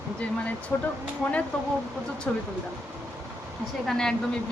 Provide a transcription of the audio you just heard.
যে মানে ছোট ফোনে তবুও প্রচুর ছবি তুলতাম, সেখানে একদমই।